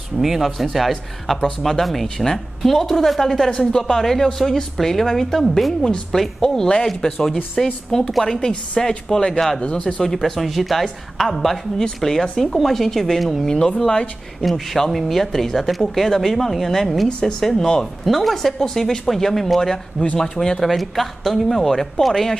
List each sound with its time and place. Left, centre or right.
0.2 s speech: centre
8.4 s speech: centre
9.6 s speech: left
10.0 s speech: centre
17.2 s speech: centre